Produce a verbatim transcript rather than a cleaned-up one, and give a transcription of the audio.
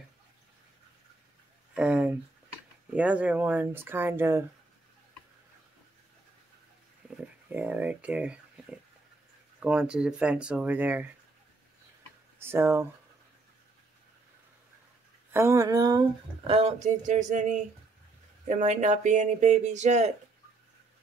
And the other one's kind of, yeah, right there. Going through the fence over there. So, I don't know. I don't think there's any, there might not be any babies yet.